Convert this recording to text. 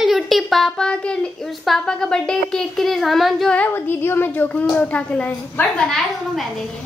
झूठी पापा का बर्थडे केक के लिए सामान जो है वो दीदियों में जोखिम में उठा के लाए हैं। बट बनाए दोनों मैंने ही।